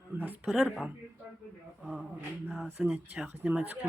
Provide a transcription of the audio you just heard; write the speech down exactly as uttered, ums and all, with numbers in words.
У нас перерва а, на заняттях з німецької.